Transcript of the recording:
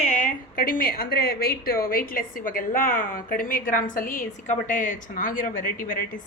ಕಡಿಮೆ ಅಂದರೆ ವೆಯ್ಟ್ಲೆಸ್. ಇವಾಗೆಲ್ಲ ಕಡಿಮೆ ಗ್ರಾಮ್ಸಲ್ಲಿ ಸಿಕ್ಕಾಪಟ್ಟೆ ಚೆನ್ನಾಗಿರೋ ವೆರೈಟಿ ವೆರೈಟೀಸ್.